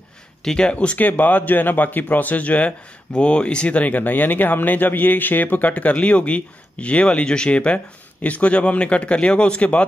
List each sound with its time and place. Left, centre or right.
0.4 s speech: centre